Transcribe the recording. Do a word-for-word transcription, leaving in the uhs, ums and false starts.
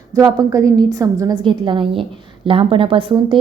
जो आपण कधी नीट समजूनच घेतला नाही आहे. लहानपणापासून ते.